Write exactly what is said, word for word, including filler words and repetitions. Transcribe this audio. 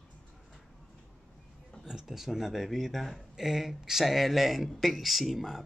Esta es una bebida excelentísima.